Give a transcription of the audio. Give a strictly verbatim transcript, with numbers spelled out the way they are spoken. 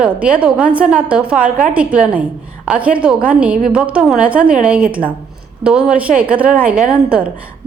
या दोघांचं नातं फार काळ टिकलं नाही. अखेर दोघांनी विभक्त होण्याचा निर्णय घेतला. दोन वर्ष एकत्र राहिल्यानंतर.